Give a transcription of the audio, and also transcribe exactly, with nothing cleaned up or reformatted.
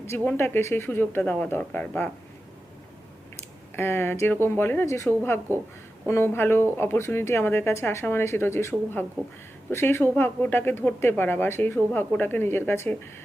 জীবনটাকে সেই সুযোগটা দেওয়া দরকার। বা যেরকম বলে না যে সৌভাগ্য, কোনো ভালো অপরচুনিটি আমাদের কাছে আসা মানে সেটা হচ্ছে সৌভাগ্য। তো সেই সৌভাগ্যটাকে ধরতে পারা বা সেই সৌভাগ্যটাকে নিজের কাছে।